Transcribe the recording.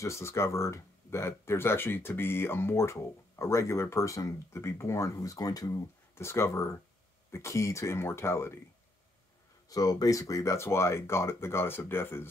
Just discovered that there's actually to be a mortal, a regular person to be born who's going to discover the key to immortality. So basically, that's why the goddess of death is